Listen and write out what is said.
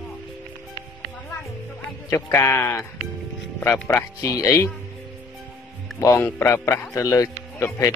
ចុះការប្រើប្រាស់ជីអីបងប្រើប្រាស់ទៅលើប្រភេទ?